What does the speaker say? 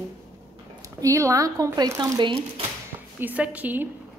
E lá comprei também isso aqui.